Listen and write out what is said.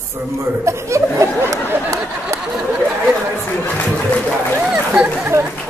Some murder. Yeah, I see what you did there, guys.